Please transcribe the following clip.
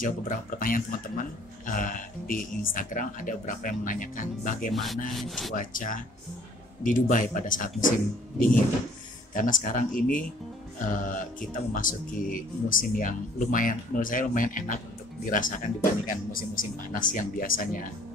Jawab beberapa pertanyaan teman-teman di Instagram. Ada beberapa yang menanyakan bagaimana cuaca di Dubai pada saat musim dingin. Karena sekarang ini kita memasuki musim yang lumayan, menurut saya lumayan enak untuk dirasakan dibandingkan musim-musim panas yang biasanya.